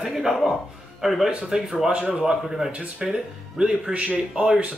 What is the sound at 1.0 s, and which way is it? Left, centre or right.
Speech, centre.